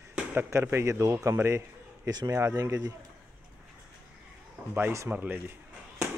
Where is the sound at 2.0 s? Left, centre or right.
Right.